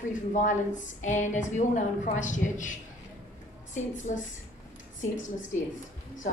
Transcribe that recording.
Free from violence, and as we all know in Christchurch, senseless, senseless death. So.